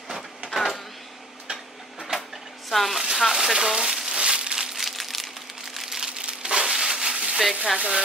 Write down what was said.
Some popsicles. Big pack of